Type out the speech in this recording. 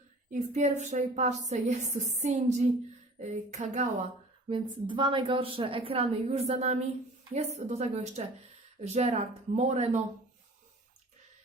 I w pierwszej paczce jest to Shinji Kagawa, więc dwa najgorsze ekrany już za nami. Jest do tego jeszcze Gerard Moreno.